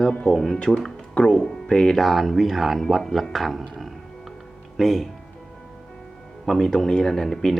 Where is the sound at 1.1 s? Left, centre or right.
Centre.